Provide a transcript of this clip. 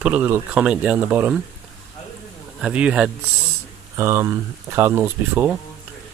Put a little comment down the bottom. Have you had cardinals before?